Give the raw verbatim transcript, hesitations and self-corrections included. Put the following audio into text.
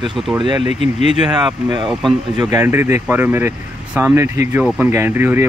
इसको तोड़ दिया। लेकिन ये जो है आप ओपन जो गैंट्री देख पा रहे हो मेरे सामने, ठीक जो ओपन गैंट्री हो रही है।